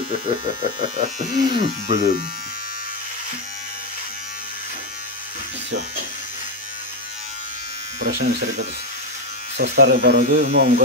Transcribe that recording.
Блин. Все. Прощаемся, ребята, со старой бородой в новом году.